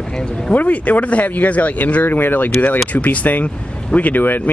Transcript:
What if they have you guys got like injured and we had to like do that like a two-piece thing? We could do it.